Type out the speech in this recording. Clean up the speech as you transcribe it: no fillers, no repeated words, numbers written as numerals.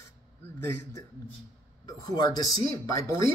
Who are deceived by believing.